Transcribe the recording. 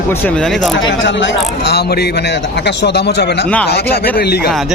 করছি আমি জানি দাম। চাল নাই আহামরি, মানে আকাশ ছোঁয়া দামও চাবে না। না, যা চাবে লিগাল। হ্যাঁ।